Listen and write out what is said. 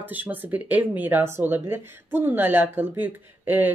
Tartışması, bir ev mirası olabilir. Bununla alakalı büyük